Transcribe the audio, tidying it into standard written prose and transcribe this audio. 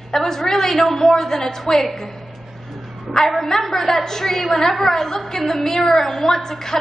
That was really no more than a twig. I remember that tree whenever I look in the mirror and want to cut